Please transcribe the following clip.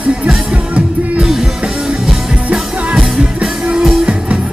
Si traes contigo esa paz y ternura.